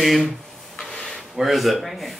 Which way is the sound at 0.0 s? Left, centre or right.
Centre.